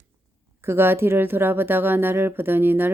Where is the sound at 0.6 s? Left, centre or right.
Right.